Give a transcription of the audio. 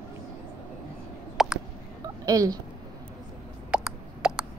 L.